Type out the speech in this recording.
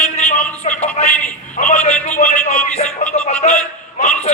মানুষকে ঠকায়নি। আমাদের যুব নেতা অভিষেক বন্দ্যোপাধ্যায় মানুষের।